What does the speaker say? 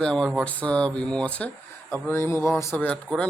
আমার WhatsApp, imo আছে, আপনারা ইমো বা হোয়াটসঅ্যাপে অ্যাড করেন।